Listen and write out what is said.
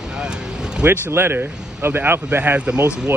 Which letter of the alphabet has the most water?